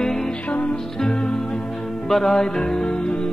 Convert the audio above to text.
Too, but I'd leave.